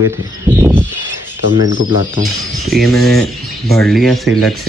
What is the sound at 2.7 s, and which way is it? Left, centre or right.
Speech, centre.